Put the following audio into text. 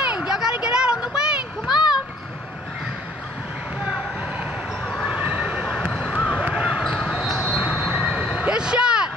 Y'all gotta get out on the wing. Come on. Good shot.